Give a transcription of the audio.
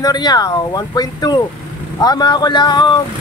Niya, oh, 1.2. Mga kulaog.